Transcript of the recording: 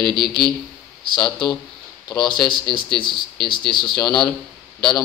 Menyelidiki 1. Proses institusional dalam.